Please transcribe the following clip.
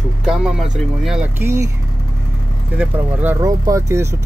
Su cama matrimonial aquí. Tiene para guardar ropa, tiene su